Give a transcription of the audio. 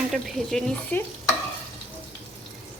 ভেজে নিচ্ছি।